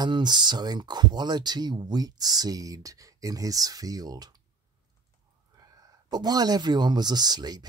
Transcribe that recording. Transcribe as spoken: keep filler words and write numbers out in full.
Sowing quality wheat seed in his field. But while everyone was asleep,